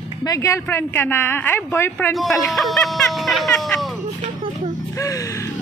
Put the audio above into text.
May girlfriend ka na? Ay, boyfriend pala.